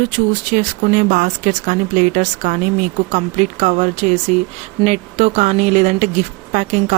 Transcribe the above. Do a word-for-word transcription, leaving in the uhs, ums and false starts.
చూస్ చేసుకునే బాస్కెట్స్ కానీ ప్లేటర్స్ కానీ మీకు కంప్లీట్ కవర్ చేసి నెట్తో కానీ లేదంటే గిఫ్ట్ ప్యాకింగ్.